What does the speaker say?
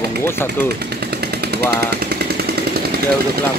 Bằng gỗ xà cừ và đều được làm.